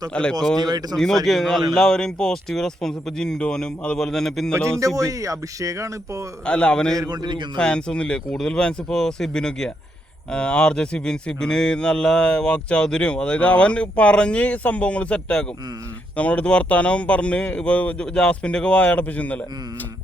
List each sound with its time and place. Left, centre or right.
0.1 s speech: centre
0.9 s speech: centre
4.9 s speech: right
6.4 s speech: centre
6.9 s a man's voice: right
7.5 s speech: centre